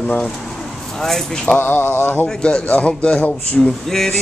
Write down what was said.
Man. I hope that helps you. Yeah, it.